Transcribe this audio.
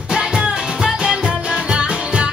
La la la la la la la.